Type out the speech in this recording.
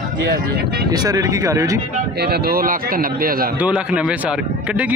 جی ہاں، جی۔ اس the rate کی کر رہے ہو جی؟ ایہدا 2 لکھ تے 90 ہزار۔ 2 لکھ 90 ہزار۔ کڈھے گی۔